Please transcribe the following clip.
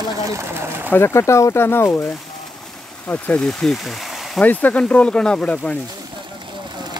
अच्छा, कटा वटा ना हो है। अच्छा जी ठीक है। हाँ, इससे कंट्रोल करना पड़ा पानी।